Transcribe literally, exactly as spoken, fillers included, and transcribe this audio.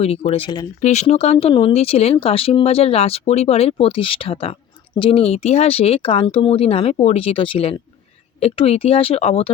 তৈরি করেছিলেন। কৃষ্ণকান্ত নন্দী ছিলেন কাশিমবাজার রাজপরিবারের প্রতিষ্ঠাতা, যিনি ইতিহাসে কান্তমোদী নামে পরিচিত ছিলেন। একটু ইতিহাসের অবতার।